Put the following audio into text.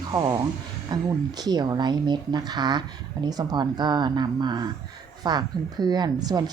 ขององุ่นเขียวไร้เม็ดนะคะ วันนี้สมพรก็นำมาฝากเพื่อนๆส่วน